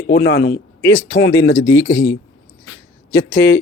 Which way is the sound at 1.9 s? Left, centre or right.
Centre.